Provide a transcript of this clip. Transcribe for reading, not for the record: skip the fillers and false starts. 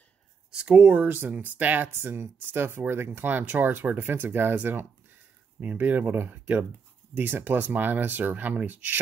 scores and stats and stuff where they can climb charts, where defensive guys, they don't, I mean, being able to get a decent plus minus or how many